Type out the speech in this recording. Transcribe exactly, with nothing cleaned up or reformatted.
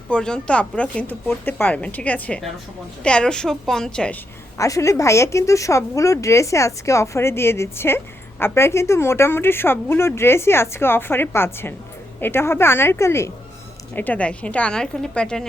পর্যন্ত আপনারা কিন্তু পরতে পারবেন, ঠিক আছে? তেরোশো পঞ্চাশ। তেরোশো পঞ্চাশ। আসলে ভাইয়া কিন্তু সবগুলো ড্রেসই আজকে অফারে দিয়ে দিচ্ছে। আপনারা কিন্তু মোটামুটি সবগুলো ড্রেসই আজকে অফারে পাচ্ছেন। এটা হবে আনারকলি। এটা দেখেন, এটা আনারকলি প্যাটার্ন।